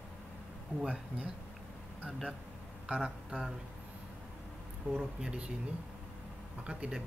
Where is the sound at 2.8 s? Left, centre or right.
Centre.